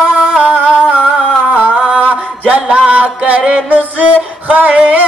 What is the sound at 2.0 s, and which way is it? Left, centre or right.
Music, right.